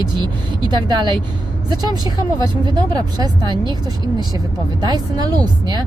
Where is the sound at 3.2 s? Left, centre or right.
Centre.